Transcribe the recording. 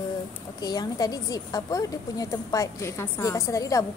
Okey, yang ni tadi zip apa dia punya tempat jahit kasar. Jahit kasar tadi dah buka.